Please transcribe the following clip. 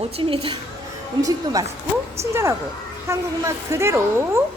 멋집니다. 음식도 맛있고 친절하고 한국 맛 그대로.